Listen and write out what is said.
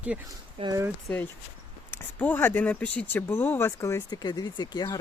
Цей спогади, напишіть, чи було у вас колись таке. Дивіться, який.